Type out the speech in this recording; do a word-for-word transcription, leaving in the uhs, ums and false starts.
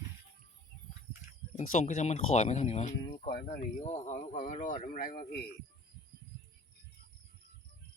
มันส่งคือจังมันข่อยมาทางนี้วะ อืมก่อนตอนนี้โยเขาก่อนมารอดน้ำไหลมาพี่